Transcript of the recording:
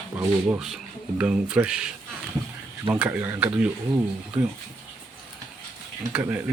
Power bos. Udang fresh. Cuba angkat, angkat tunjuk. Oh, tengok. Angkat naik.